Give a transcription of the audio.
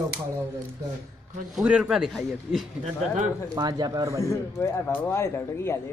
पूरे रुपया दिखाइए अभी। 5 जापे और बढ़िए।